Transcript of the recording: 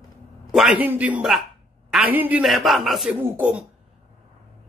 Kɔ ahendi mmra. Ahendi na ɛba anaasɛ mu kom.